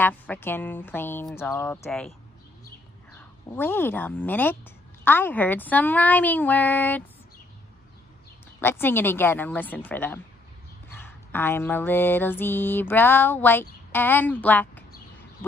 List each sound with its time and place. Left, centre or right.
0.0 s speech: centre
3.5 s speech: centre
8.5 s speech: centre
10.9 s a sound: centre